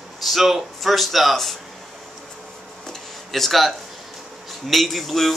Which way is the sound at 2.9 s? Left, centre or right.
Centre.